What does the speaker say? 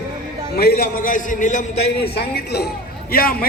महिला मगाशी नीलमताईंनी सांगितलं, या.